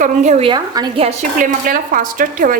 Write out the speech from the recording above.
करून घेऊया आणि गॅसची फ्लेम आपल्याला फास्टच ठेवायची.